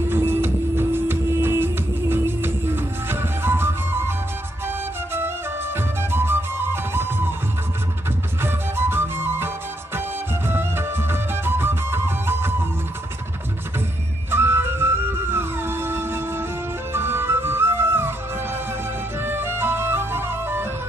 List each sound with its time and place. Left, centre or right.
0.1 s music: right
6.1 s music: right
8.4 s music: right
14.3 s music: right
19.2 s music: right